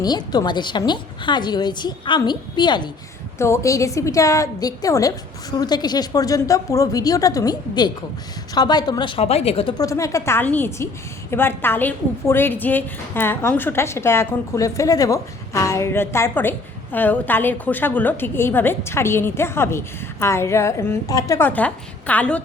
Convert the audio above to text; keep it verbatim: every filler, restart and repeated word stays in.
নিয়ে তোমাদের সামনে হাজির হয়েছি আমি পিয়ালি। তো এই রেসিপিটা দেখতে হলে শুরু থেকে শেষ পর্যন্ত পুরো ভিডিওটা তুমি দেখো, সবাই তোমরা সবাই দেখো। তো প্রথমে একটা তাল নিয়েছি, এবার তালের উপরের যে অংশটা সেটা এখন খুলে ফেলে দেব, আর তারপরে তালের খোসাগুলো ঠিক এইভাবে ছাড়িয়ে নিতে হবে। আর একটা কথা, কালো।